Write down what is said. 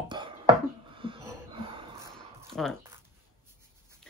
Right.